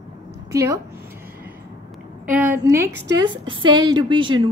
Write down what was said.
Clear? Next is cell division.